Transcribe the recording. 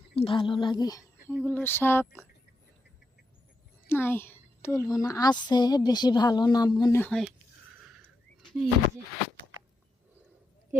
ভালো লাগে। এগুলো শাক নাই, তুলবো না, আছে বেশি ভালো না মনে হয়। এই যে।